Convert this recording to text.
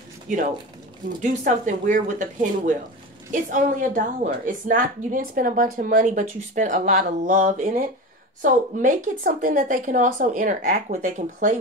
You know, do something weird with the pinwheel. It's only $1. It's not, you didn't spend a bunch of money, but you spent a lot of love in it. So make it something that they can also interact with, they can play.